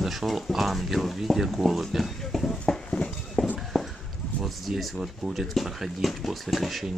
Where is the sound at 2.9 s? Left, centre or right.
Centre.